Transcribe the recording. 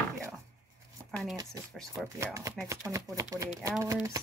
Scorpio. Finances for Scorpio. Next 24 to 48 hours.